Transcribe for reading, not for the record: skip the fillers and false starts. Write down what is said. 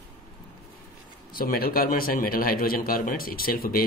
So metal carbonates and metal hydrogen carbonates itself